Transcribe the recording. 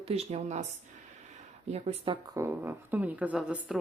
Тижня у нас якось так, хто мені казав, за.